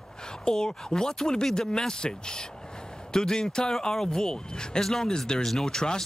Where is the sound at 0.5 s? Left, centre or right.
Centre.